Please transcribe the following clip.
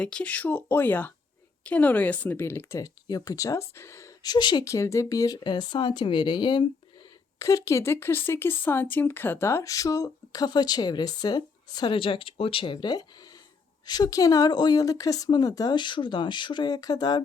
Şu oya, kenar oyasını birlikte yapacağız. Şu şekilde bir santim vereyim. 47-48 santim kadar şu kafa çevresi saracak o çevre. Şu kenar oyalı kısmını da şuradan şuraya kadar.